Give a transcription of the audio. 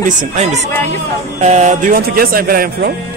Ein bisschen, ein bisschen. Where are you from? Do you want to guess where I am from?